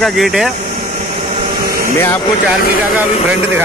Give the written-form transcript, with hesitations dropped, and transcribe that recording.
का गेट है। मैं आपको 4 बीघा का अभी फ्रंट दिखा।